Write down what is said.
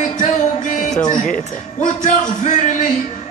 توقيته وتغفر لي.